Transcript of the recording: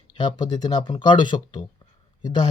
ह्या पद्धतीने आपण काढू शकतो. ही 10.